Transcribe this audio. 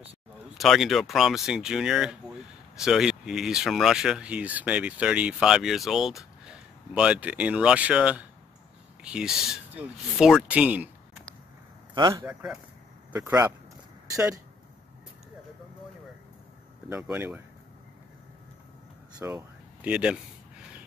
Talking to a promising junior. So he's from Russia. He's maybe 35 years old. But in Russia, he's 14. Huh? That crap. The crap. You said? Yeah, they don't go anywhere. They don't go anywhere. So, diadem.